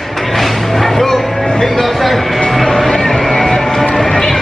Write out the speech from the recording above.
Cool. Here you go, sir.